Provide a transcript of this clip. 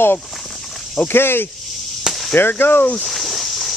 Okay, there it goes.